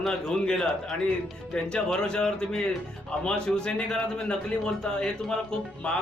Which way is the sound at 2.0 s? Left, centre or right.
Centre.